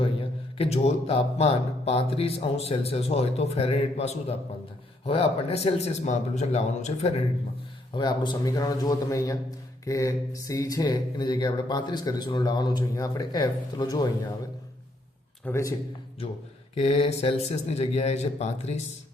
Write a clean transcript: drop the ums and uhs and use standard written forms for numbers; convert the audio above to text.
અહીંયા કે જો તાપમાન 35 અંશ સેલ્સિયસ હોય તો ફેરનહીટમાં શું તાપમાન થાય? હવે આપણને સેલ્સિયસમાં આપેલું છે, લાવવાનું છે ફેરનહીટમાં. હવે આપણું સમીકરણ જુઓ તમે અહીંયા કે સી છે એની જગ્યાએ આપણે 35 કરીશું, લાવવાનું છે અહીંયા આપણે એફ. ચલો, જુઓ અહીંયા હવે છે, જુઓ કે સેલ્સિયસની જગ્યાએ છે 35.